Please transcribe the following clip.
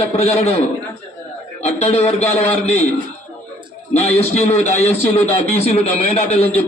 ప్రజలను, అట్టడి వర్గాల వారిని నా ఎస్టీలు, నా ఎస్సీలు, నా బీసీలు, నా మైనార్టీలు అని చెప్పి.